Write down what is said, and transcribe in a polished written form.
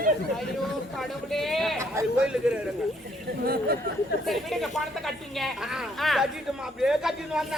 ஐயோ கடவுளே. அது கோயிலுக்கு இருக்கிறாருங்க. சரி விடுங்க, பணத்தை கட்டுங்க. கட்டிட்டுமா, அப்படியே கட்டின்னு வந்தேன்.